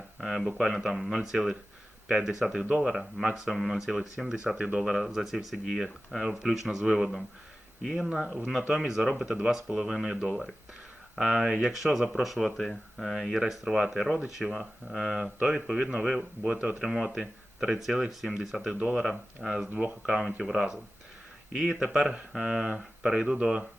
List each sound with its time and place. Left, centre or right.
0.2 s speech: centre
2.6 s speech: right
2.9 s speech: centre; by 16.7 s right
16.8 s speech: centre
18.8 s speech: centre